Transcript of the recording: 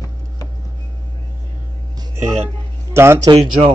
And Dahntay Jones.